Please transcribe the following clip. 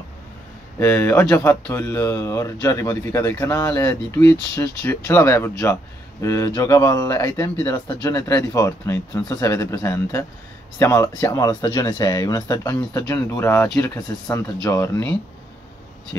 Ho già rimodificato il canale di Twitch, ce l'avevo già. Giocavo ai tempi della stagione 3 di Fortnite, non so se avete presente. Siamo alla stagione 6, ogni stagione dura circa 60 giorni. Sì.